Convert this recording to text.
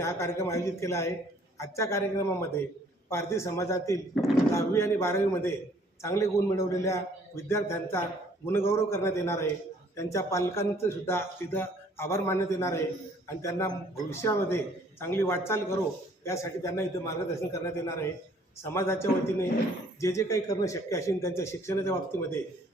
हा कार्यक्रम आयोजित केला आहे. आजच्या कार्यक्रमामध्ये पारधी समाजातील 10वी आणि 12वीमध्ये चांगले गुण मिळवलेल्या विद्यार्थ्यांचा गुणगौरव करण्यात येणार आहे. त्यांच्या पालकांचं सुद्धा तिथं आभार मानण्यात येणार आहे आणि त्यांना भविष्यामध्ये चांगली वाटचाल करो यासाठी त्यांना इथं मार्गदर्शन करण्यात येणार आहे. समाजाच्या वतीने जे जे काही करणं शक्य असेल त्यांच्या शिक्षणाच्या बाबतीमध्ये.